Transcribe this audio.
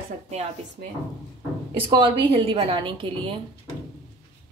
सकते हैं आप इसमें, इसको और भी हेल्दी बनाने के लिए।